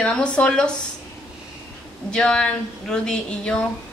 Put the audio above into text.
Quedamos solos, Joan, Rudy y yo.